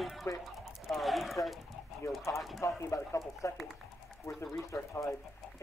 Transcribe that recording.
Quick restart, you know, talking about a couple seconds worth of restart time.